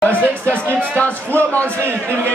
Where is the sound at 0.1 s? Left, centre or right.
Right.